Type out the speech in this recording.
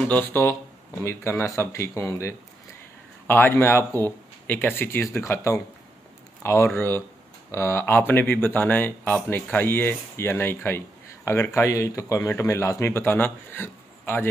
दोस्तों, उम्मीद करना सब ठीक होंगे। आज मैं आपको एक ऐसी चीज़ दिखाता हूँ और आपने भी बताना है आपने खाई है या नहीं खाई। अगर खाई है तो कमेंट में लाजमी बताना। आज।